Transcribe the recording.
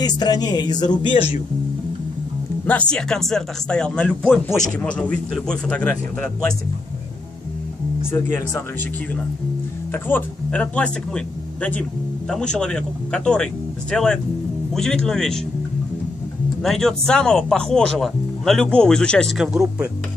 Стране и зарубежью. На всех концертах стоял, на любой бочке можно увидеть, на любой фотографии. Вот этот пластик Сергея Александровича Кивина. Так вот, этот пластик мы дадим тому человеку, который сделает удивительную вещь. Найдет самого похожего на любого из участников группы.